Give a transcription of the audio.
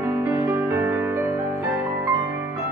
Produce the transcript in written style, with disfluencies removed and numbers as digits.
(no speech)